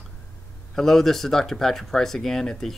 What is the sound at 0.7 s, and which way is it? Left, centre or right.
Speech, centre.